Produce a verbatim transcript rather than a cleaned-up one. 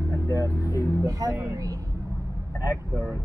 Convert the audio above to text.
And that is the main Heavery. actor.